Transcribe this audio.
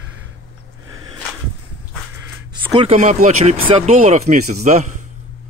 Сколько мы оплачивали? $50 в месяц, да?